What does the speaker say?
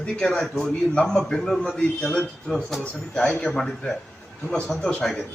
ಅದಕ್ಕೇನಾಯಿತು, ಈ ನಮ್ಮ ಬೆಂಗಳೂರಿನಲ್ಲಿ ಈ ಚಲನಚಿತ್ರೋತ್ಸವ ಸಮಿತಿ ಆಯ್ಕೆ ಮಾಡಿದರೆ ತುಂಬ ಸಂತೋಷ ಆಗಿದೆ.